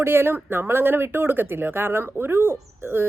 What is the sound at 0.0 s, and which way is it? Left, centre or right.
Speech, right.